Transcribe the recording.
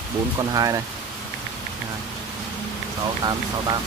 4 con 2 này. 2 6 8 6 8.